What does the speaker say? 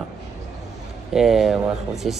ايوا خوتي.